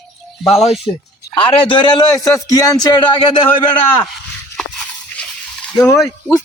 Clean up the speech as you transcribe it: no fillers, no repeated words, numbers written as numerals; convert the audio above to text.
ভালো হইছে। আরে ধরে লই এসেছ, কি আনছে এটা আগে দে হই বেড়া। দে হই।